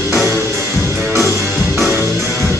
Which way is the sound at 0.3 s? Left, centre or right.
Right.